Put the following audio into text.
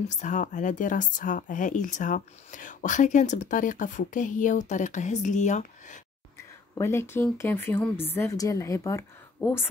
نفسها، على دراستها، عائلتها، واخا كانت بطريقة فكاهيه وطريقه هزلية، ولكن كان فيهم بزاف ديال العبر.